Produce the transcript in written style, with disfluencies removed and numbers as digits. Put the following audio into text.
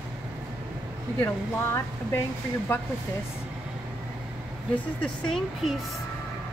You get a lot of bang for your buck with this. This is the same piece.